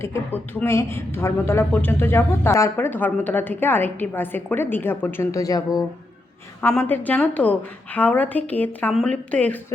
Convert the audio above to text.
থেকে প্রথমে ধর্মতলা পর্যন্ত যাব, তারপরে ধর্মতলা থেকে আরেকটি বাসে করে দীঘা পর্যন্ত যাব। আমাদের জানো তো হাওড়া থেকে তাম্রলিপ্ত।